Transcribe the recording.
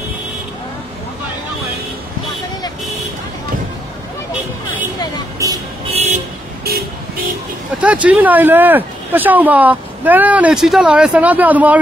အထက်ကြီးမနိုင်လဲတလျှောက်မှာလဲလဲကနေချီတက်လာတဲ့ဆန္ဒပြသမား။